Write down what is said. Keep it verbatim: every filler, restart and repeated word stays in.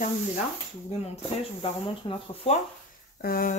Terminé là, je vous l'ai montré, je vous la remontre une autre fois. Euh,